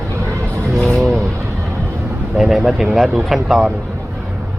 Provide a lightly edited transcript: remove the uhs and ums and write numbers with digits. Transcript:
ไหนๆมาถึงแล้วดูขั้นตอน